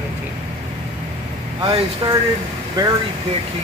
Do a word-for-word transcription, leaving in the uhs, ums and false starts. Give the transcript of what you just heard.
I started berry picking.